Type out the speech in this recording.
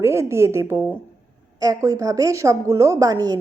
দিয়ে দেব। একইভাবে সবগুলো বানিয়ে।